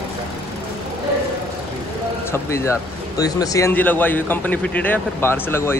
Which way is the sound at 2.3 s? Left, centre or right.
Centre.